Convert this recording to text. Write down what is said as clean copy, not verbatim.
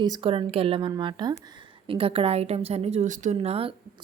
తీసుకోవడానికి వెళ్ళామన్నమాట. ఇంకా అక్కడ ఐటమ్స్ అన్నీ చూస్తున్నా.